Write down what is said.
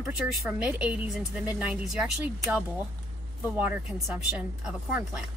Temperatures from mid-80s into the mid-90s, you actually double the water consumption of a corn plant.